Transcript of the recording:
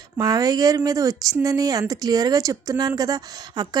మావయ్య గారి మీద వచ్చిందని అంత క్లియర్గా చెప్తున్నాను కదా అక్క.